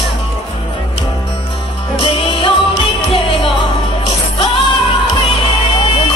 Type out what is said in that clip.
The only devil far away.